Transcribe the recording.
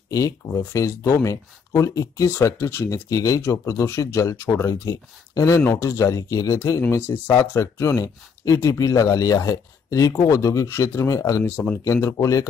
1 व फेज 2 में कुल 21 फैक्ट्री चिन्हित की गई जो प्रदूषित जल छोड़ रही थी। इन्हें नोटिस जारी किए गए थे। इनमें से 7 फैक्ट्रियों ने ETP लगा लिया है। रीको औद्योगिक क्षेत्र में अग्निशमन केंद्र को लेकर।